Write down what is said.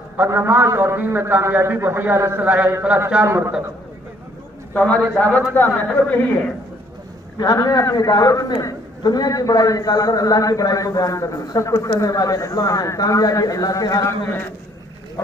और नमाज और दीन में कामयाबी को हय्या अलल सलाह चार मरतबा। तो हमारी दावत का महवर यही है कि हमने अपनी दावत में दुनिया की बड़ाई निकालकर अल्लाह की बड़ाई को बयान करना। सब कुछ करने वाले अल्लाह हैं, कामयाबी अल्लाह के हाथ में है।